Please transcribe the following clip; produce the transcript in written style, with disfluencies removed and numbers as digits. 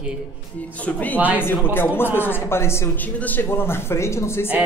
E surpreendi, viu? Porque algumas pessoas que pareciam tímidas chegou lá na frente, não sei se